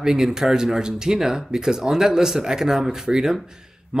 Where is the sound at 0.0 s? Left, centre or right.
Centre.